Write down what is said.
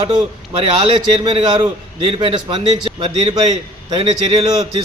మరి ఆలయ చైర్మన్ గారు దీనిపైన స్పందించి మరి దీనిపై తగిన చర్యలు.